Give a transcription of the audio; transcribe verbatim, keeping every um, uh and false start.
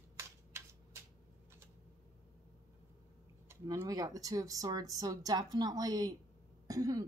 And then we got the Two of Swords. So definitely